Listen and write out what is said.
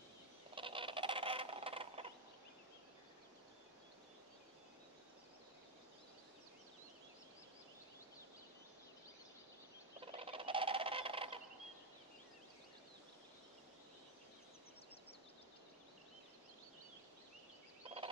(no speech)